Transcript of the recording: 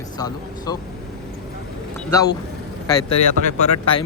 चालू. सो जाऊ काहीतरी आता, काही परत टाइम.